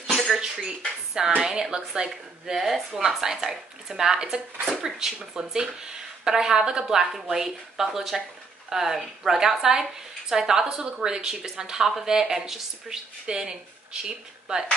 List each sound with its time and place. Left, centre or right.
0.4 s dishes: centre
1.4 s speech: centre
11.6 s speech: centre